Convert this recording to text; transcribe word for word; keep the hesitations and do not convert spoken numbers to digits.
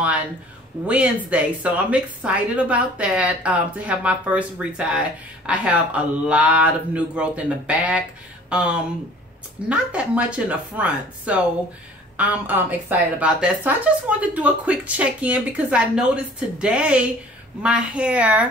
On Wednesday. So I'm excited about that, um, to have my first retie. I have a lot of new growth in the back, um, not that much in the front. So I'm um, excited about that. So I just wanted to do a quick check-in because I noticed today my hair